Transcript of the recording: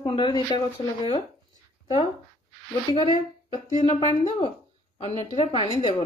କୁଣ୍ଡରେ ଦୁଇଟା ଗଛ ଲଗାଇବ ତ ଗୋଟିକରେ ପ୍ରତିଦିନ ପାଣି ଦେବ, ଅନ୍ୟଟିରେ ପାଣି ଦେବ।